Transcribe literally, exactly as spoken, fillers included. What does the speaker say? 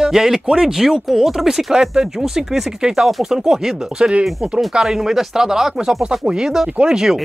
E aí ele colidiu com outra bicicleta de um ciclista que ele tava apostando corrida. Ou seja, ele encontrou um cara aí no meio da estrada lá, começou a apostar corrida e colidiu.